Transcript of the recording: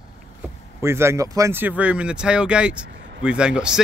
We've then got plenty of room in the tailgate. We've then got